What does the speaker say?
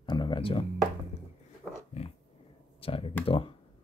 안 나가죠. 예. 자, 여기도.